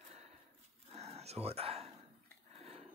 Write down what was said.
すごい。